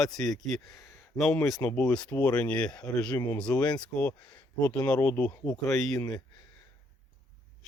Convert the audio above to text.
Які навмисно були створені режимом Зеленського проти народу України.